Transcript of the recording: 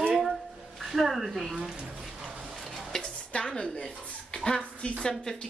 Closing. External lifts, capacity 750.